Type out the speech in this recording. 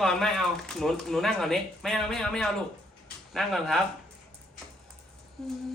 ก่อนไม่เอาหนูนั่งก่อนนี้ไม่เอาไม่เอาไม่เอาลูก นั่งก่อนครับ